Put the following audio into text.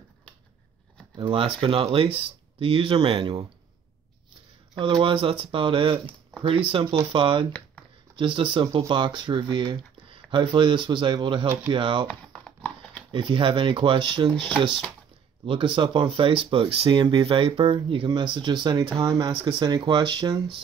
And last but not least, the user manual. Otherwise, that's about it. Pretty simplified. Just a simple box review. Hopefully this was able to help you out. If you have any questions, just look us up on Facebook, CMB Vapor. You can message us anytime, ask us any questions.